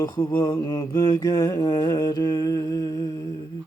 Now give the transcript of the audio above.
xwe bigere.